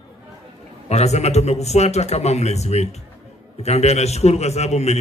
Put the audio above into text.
Wakasema tumekufuata kama mlezi wetu. Nikamwambia nashukuru kwa sababu.